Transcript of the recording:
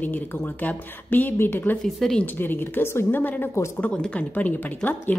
இருக்குது உங்களுக்கு. BE பிடெக்கில் fishery engineering இருக்குது. ஸோ இந்த மாதிரியான கோர்ஸ் கூட வந்து கண்டிப்பாக நீங்கள் படிக்கலாம்.